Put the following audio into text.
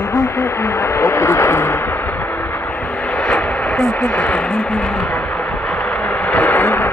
日本製がお送りしています。1970年代から80年代。